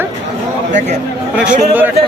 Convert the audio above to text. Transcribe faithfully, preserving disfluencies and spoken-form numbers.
দেখেন। অনেক সুন্দর একটা।